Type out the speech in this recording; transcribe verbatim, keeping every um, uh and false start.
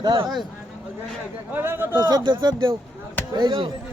Set দেও, set দেও, এই যে।